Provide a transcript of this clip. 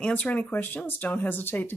Answer any questions, don't hesitate to